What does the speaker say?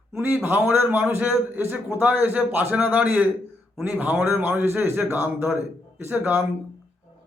উনি ভাঙড়ের মানুষের এসে কোথায় এসে পাশে না দাঁড়িয়ে উনি ভাঙড়ের মানুষ এসে এসে গান ধরে, এসে গান।